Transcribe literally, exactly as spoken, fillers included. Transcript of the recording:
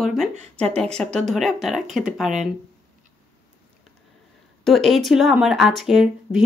করবেন, যাতে এক সপ্তাহ ধরে আপনারা খেতে পারেন। তো এই ছিল আমার আজকের।